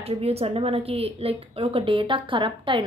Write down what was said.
Attributes అంటే మనకి like ఒక డేటా కరప్ట్ అయినా.